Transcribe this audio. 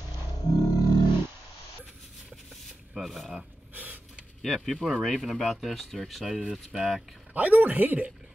But yeah, people are raving about this. They're excited it's back. I don't hate it.